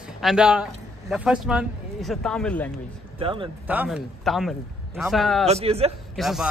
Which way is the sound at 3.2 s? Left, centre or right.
Centre.